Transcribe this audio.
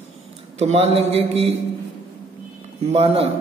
तो मान लेंगे कि माना।